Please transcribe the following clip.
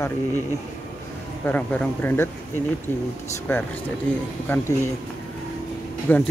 Cari barang-barang branded ini di Square. Jadi bukan di